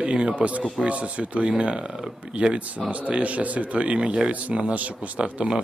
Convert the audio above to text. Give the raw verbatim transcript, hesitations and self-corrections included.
Имя, поскольку если святое имя явится, настоящее святое имя явится на наших устах, то мы.